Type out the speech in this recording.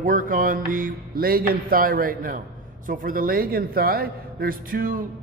Work on the leg and thigh right now. So for the leg and thigh, there's two